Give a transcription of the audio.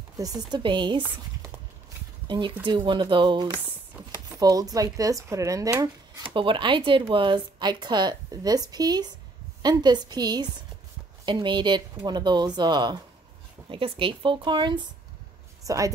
This is the base, and you could do one of those folds like this, put it in there. But what I did was I cut this piece and this piece and made it one of those, I guess, gatefold cards. So I